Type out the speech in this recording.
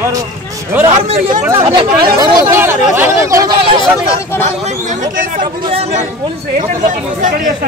పోలీసులు.